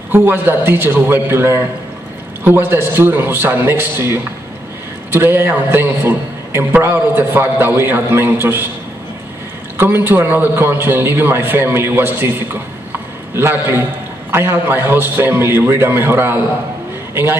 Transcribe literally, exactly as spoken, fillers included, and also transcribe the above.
Who was that teacher who helped you learn? Who was that student who sat next to you? Today I am thankful and proud of the fact that we had mentors. Coming to another country and leaving my family was difficult. Luckily, I had my host family, Rita Mejorado, and I